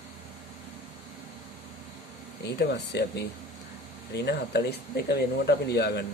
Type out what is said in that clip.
ඊට පස්සේ අපි ඍණ 42 වෙනුවට අපි ලියා ගන්නවා.